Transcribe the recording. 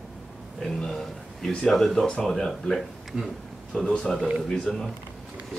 And you see other dogs, some of them are black. So those are the reason.